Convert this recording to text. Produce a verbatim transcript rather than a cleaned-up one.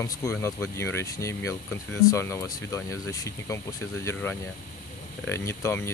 Крамской Игнат Владимирович не имел конфиденциального свидания с защитником после задержания. Ни там, ни.